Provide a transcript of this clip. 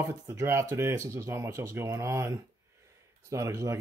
It's the draft today since there's not much else going on. It's not exactly.